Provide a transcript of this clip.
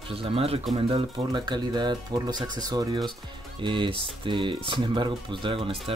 Pues la más recomendable por la calidad, por los accesorios. Sin embargo, pues Dragon Star.